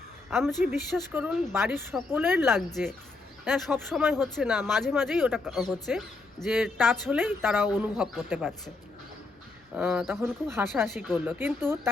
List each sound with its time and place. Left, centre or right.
0.3 s a woman's voice: centre
9.7 s speech: centre